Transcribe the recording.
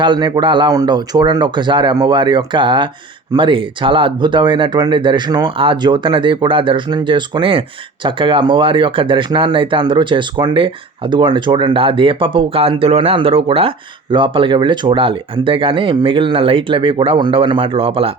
అన్నీ కూడా అలా ఉండవు. చూడండి ఒక్కసారి అమ్మవారి యొక్క మరి చాలా అద్భుతమైనటువంటి దర్శనం. ఆ జ్యోతినది కూడా దర్శనం చేసుకుని చక్కగా అమ్మవారి యొక్క దర్శనాన్ని అయితే అందరూ చేసుకోండి. అదిగోండి చూడండి, ఆ దీపపు కాంతిలోనే అందరూ కూడా లోపలికి వెళ్ళి చూడాలి. అంతేకాని మిగిలిన లైట్లు అవి కూడా ఉండవన్నమాట లోపల.